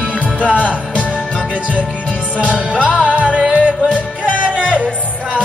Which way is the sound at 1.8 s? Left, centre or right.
Left.